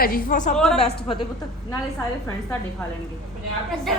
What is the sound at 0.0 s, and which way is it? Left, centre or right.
Speech, left.